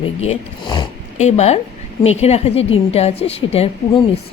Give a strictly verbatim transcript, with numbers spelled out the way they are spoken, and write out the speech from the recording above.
গিয়ে। এবার মেখে রাখা যে ডিমটা আছে সেটার পুরো মিশ্রণ।